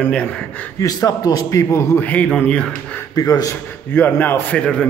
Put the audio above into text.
Than them. You stop those people who hate on you because you are now fitter than